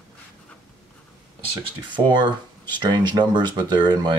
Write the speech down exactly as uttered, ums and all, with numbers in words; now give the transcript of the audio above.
sixty-four. Strange numbers, but they're in my